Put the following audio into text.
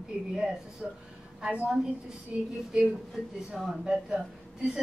PBS. So I wanted to see if they would put this on, but this